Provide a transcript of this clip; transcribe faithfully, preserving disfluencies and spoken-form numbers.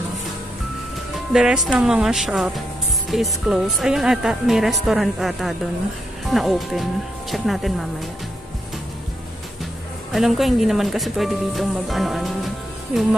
The rest ng mga shops is closed. Ayun ata, may restaurant ata doon na open. Check natin mamaya. Alam ko hindi naman kasi pwede dito mag ano-ano. Yung